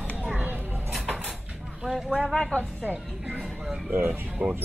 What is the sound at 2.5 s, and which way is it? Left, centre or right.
Speech, right.